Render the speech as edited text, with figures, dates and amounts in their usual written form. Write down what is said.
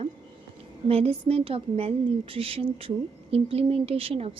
Management of malnutrition through implementation of